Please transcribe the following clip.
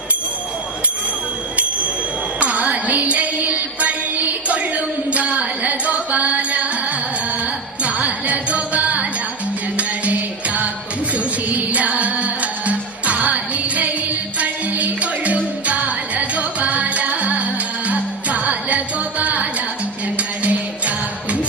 ആലിലയിൽ പള്ളി കൊള്ളും ബാലഗോപാല, ബാലഗോപാല ഞങ്ങളെ കാക്കും സുശീല. ആലിലയിൽ പള്ളി കൊള്ളും ബാലഗോപാല, ബാലഗോപാല ഞങ്ങളെ കാക്കും.